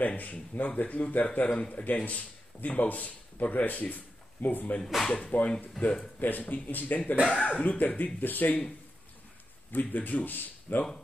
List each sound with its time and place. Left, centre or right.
0.0 s a man's voice: left
9.7 s speech: left